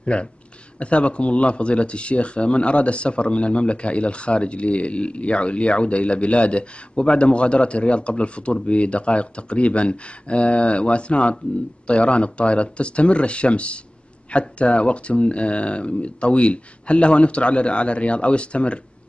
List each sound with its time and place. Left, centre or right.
0.0 s speech: left